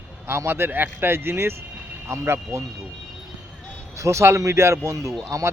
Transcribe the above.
আমাদের একটাই জিনিস, আমরা বন্ধু, সোশ্যাল মিডিয়ার বন্ধু। আমাদের।